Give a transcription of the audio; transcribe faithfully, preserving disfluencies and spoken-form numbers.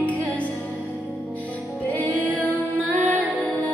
'Cause I build my